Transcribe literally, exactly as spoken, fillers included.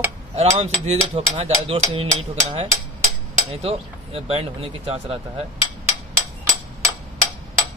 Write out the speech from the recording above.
आराम से धीरे धीरे ठोकना है, ज़्यादा जोर से भी नहीं ठोकना है, नहीं तो ये बैंड होने की चांस रहता है।